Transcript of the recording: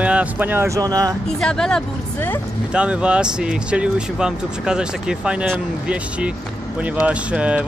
Moja wspaniała żona Izabela Burcy. Witamy Was i chcielibyśmy Wam tu przekazać takie fajne wieści, ponieważ